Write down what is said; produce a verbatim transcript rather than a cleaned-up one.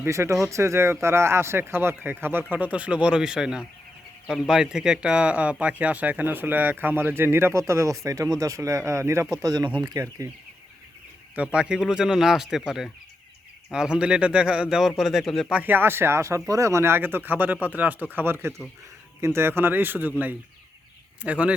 বিষয়টা হচ্ছে যে তারা আসে, খাবার খায়। খাবার খাওয়াটা তো আসলে বড় বিষয় না, কারণ বাইরে থেকে একটা পাখি আসা এখানে আসলে খামারের যে নিরাপত্তা ব্যবস্থা, এটার মধ্যে আসলে নিরাপত্তার জন্য হুমকি আর কি। তো পাখিগুলো যেন না আসতে পারে। আলহামদুলিল্লাহ এটা দেখা দেওয়ার পরে দেখলাম যে পাখি আসে, আসার পরে মানে আগে তো খাবারের পাত্রে আসতো, খাবার খেত, কিন্তু এখন আর এই সুযোগ নাই। এখন।